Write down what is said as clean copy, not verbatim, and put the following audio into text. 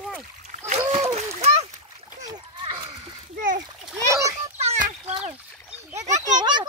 ये देखो।